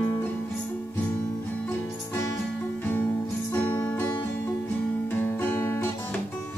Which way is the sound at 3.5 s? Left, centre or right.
Left.